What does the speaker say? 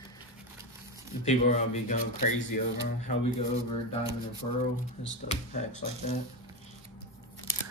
People are gonna be going crazy over how we go over Diamond and Pearl and stuff, packs like that.